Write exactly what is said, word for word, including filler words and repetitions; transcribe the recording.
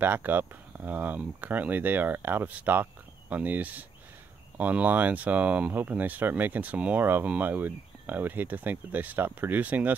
Backup. Um, currently they are out of stock on these online, so I'm hoping they start making some more of them. I would I would hate to think that they stop producing this.